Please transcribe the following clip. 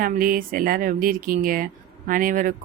Families எல்லோரும் எப்படி இருக்கீங்க? அனைவருக்கும்.